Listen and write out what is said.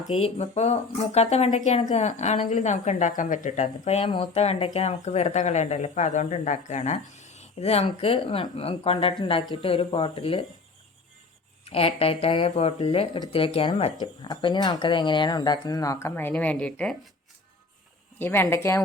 ഈ ഇപ്പോൾ മൂക്കാത്ത വെണ്ടയ്ക്ക ആണെങ്കിൽ നമുക്ക് ഉണ്ടാക്കാൻ പറ്റും കേട്ടോ. അതിപ്പോൾ ഞാൻ മൂത്ത വെണ്ടയ്ക്ക നമുക്ക് വെറുതെ കളയണ്ടല്ലോ, അപ്പോൾ അതുകൊണ്ട് ഉണ്ടാക്കുകയാണ്. ഇത് നമുക്ക് കൊണ്ടാട്ടം ഉണ്ടാക്കിയിട്ട് ഒരു ബോട്ടിൽ, എയർ ടൈറ്റായ ബോട്ടിൽ എടുത്ത് വെക്കാനും പറ്റും. അപ്പോൾ ഇനി നമുക്കത് എങ്ങനെയാണ് ഉണ്ടാക്കുന്നത് നോക്കാം. അതിന് വേണ്ടിയിട്ട് ഈ വെണ്ടയ്ക്ക.